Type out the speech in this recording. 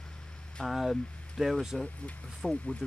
There was a fault with the